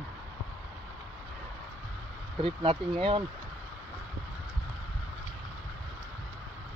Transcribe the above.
Trip natin ngayon.